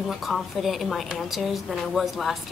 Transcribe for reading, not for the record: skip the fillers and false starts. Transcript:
More confident in my answers than I was last